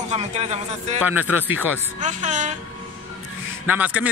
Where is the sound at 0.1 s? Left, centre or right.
Centre.